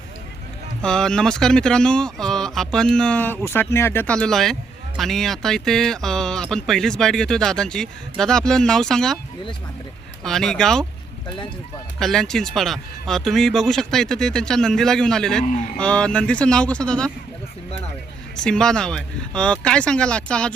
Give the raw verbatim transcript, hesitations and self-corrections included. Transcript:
अ, नमस्कार मित्रांनो, अ, आपण अ, उसाटणे अड्ड्यात आलेलो आहे आणि आता इथे अ, आपण पहिलीच बाईट घेतोय दादांची. दादा, आपलं नाव सांगा. निलेश म्हात्रे. आणि गाव? कल्याण चिंचपाडा. कल्याण चिंचपाडा. अ, तुम्ही बघू शकता, इथं ते त्यांच्या नंदीला घेऊन आलेले आहेत. अ, नंदीचं नाव कसं दादा? त्याचं सिम्बा नाव आहे. सिम्बा नाव आहे. अ, काय सांगाल आजचा हा?